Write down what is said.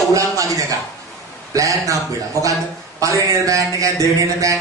උලන් වදිනකම් plan හම්බ වෙලා. මොකද්ද? පළවෙනි ප්ලෑන් එකයි දෙවෙනි ප්ලෑන්.